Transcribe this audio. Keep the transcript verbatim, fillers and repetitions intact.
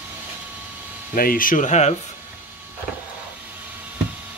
Now you should have